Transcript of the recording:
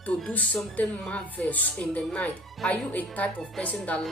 To do something marvelous in the night. Are you a type of person that